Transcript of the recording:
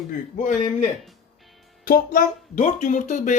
Büyük. Bu önemli. Toplam 4 yumurta.